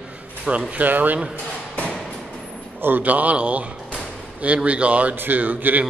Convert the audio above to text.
From Karen O'Donnell in regard to getting